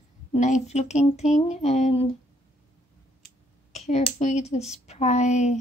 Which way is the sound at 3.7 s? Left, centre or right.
Left.